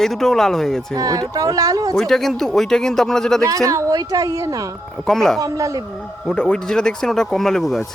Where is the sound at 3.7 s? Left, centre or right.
Right.